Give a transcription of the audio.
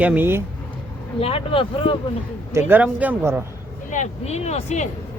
કેમ ઈ? લાડવા ફરવા પણ. તે ગરમ કેમ કરો? એટલે આ ઘીનો છે.